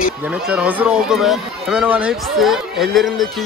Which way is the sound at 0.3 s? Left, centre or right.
Centre.